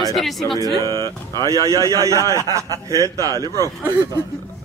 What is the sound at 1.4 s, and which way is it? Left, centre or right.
A man's voice, right.